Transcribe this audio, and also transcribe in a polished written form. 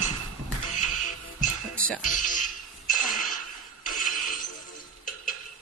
Zo.